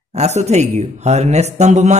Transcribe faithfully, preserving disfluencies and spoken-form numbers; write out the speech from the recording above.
આ શું થઈ ગયું? હારને સ્તંભમાં.